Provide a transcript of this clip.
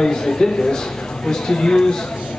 Ways they did this was to use